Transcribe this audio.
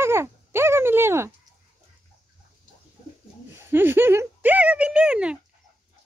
Pega, pega, Milena. Pega, menina.